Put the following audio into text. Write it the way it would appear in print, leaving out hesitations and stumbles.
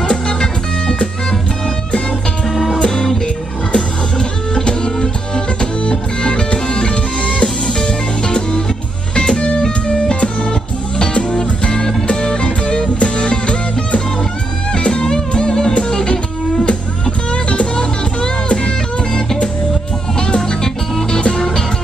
(no speech)